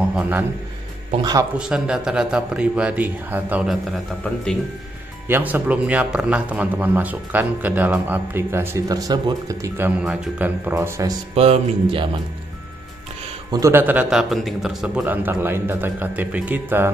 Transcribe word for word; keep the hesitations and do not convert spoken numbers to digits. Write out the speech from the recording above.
Permohonan penghapusan data-data pribadi atau data-data penting yang sebelumnya pernah teman-teman masukkan ke dalam aplikasi tersebut ketika mengajukan proses peminjaman. Untuk data-data penting tersebut antara lain data K T P kita,